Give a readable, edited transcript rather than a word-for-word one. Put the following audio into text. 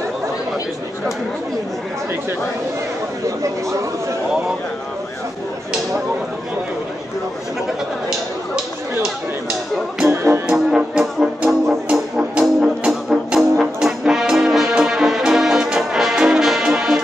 Ik zeg. Oh, ja, maar ja. Speelschema.